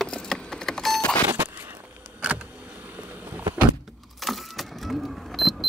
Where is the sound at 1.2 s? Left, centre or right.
Right.